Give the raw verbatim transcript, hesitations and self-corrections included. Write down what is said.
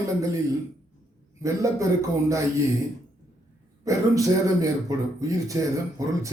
மாநிலங்களில் வெள்ளப்பெருக்கு உண்டாகி பெரும் சேதம் ஏற்படும். உயிர் சேதம், பொருள்.